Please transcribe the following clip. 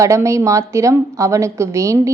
கடமை மாத்திரம் அவனுக்கு வேண்டிய.